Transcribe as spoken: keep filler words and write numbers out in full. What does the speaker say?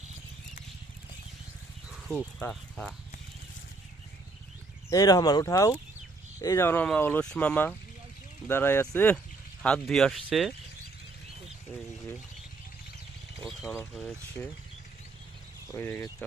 হু হা হা। এই রহমান উঠাও। এই যে আমার মামা অলস মামা দাঁড়ায় আছে, হাত দিয়ে আসছে। এই যে ওঠানো হয়েছে ওই দিকে।